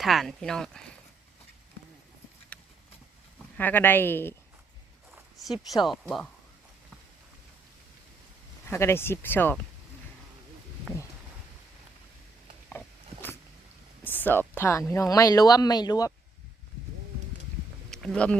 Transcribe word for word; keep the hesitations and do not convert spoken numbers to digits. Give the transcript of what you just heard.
ถ่านพี่น้อง หาก็ได้ สิบสอบบ่ หาก็ได้สิบสอบ นี่ สอบถ่านพี่น้องไม่รวมไม่รวม รวม.